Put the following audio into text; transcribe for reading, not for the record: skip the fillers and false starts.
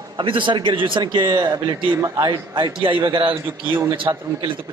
अभी तो sir graduation के एबिलिटी ITI वगैरह जो किए होंगे छात्र, उनके लिए तो।